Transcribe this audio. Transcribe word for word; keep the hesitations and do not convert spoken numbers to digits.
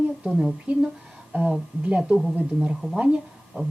То необхідно для того виду нарахування.